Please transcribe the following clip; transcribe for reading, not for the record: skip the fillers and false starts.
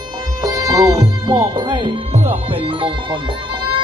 ครูมอบให้เพื่อเป็นมงคล